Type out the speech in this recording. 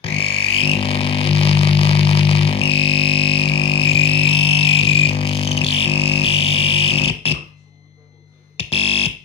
(no speech)